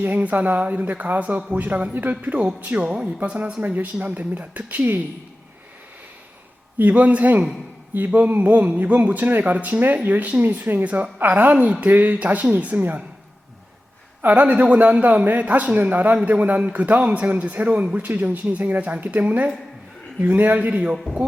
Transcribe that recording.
행사나 이런 데 가서 보시라거나 이럴 필요 없지요. 위파사나 수행 열심히 하면 됩니다. 특히 이번 생, 이번 몸, 이번 부처님의 가르침에 열심히 수행해서 아란이 될 자신이 있으면, 아란이 되고 난 다음에 다시는 아란이 되고 난 그 다음 생은 이제 새로운 물질 정신이 생겨나지 않기 때문에 윤회할 일이 없고.